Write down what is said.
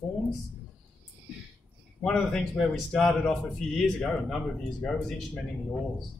Forms. One of the things where we started off a few years ago, a number of years ago, was instrumenting the oils.